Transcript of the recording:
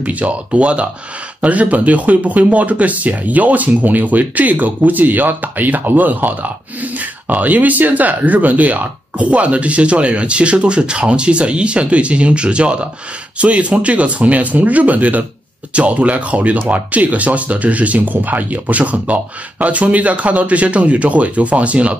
比较多的。那日本队会不会冒这个险邀请孔令辉？这个估计也要打一打问号的啊，因为现在日本队啊换的这些教练员其实都是长期在一线队进行执教的，所以从这个层面，从日本队的角度来考虑的话，这个消息的真实性恐怕也不是很高啊。球迷在看到这些证据之后也就放心了。